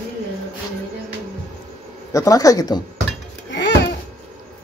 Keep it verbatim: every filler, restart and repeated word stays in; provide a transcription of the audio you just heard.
इतना खाएगी तुम?